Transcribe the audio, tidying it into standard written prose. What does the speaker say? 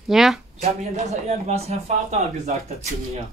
Ja. Ich habe mich an das erinnert, was Herr Vater gesagt hat zu mir.